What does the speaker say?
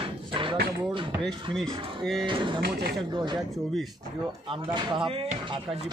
14 का board best finish ये नमो चषक 2024 जो आमदार साहब आकाश जी।